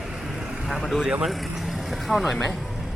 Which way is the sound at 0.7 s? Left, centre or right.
Centre.